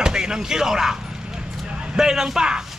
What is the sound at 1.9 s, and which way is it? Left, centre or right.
Speech, centre.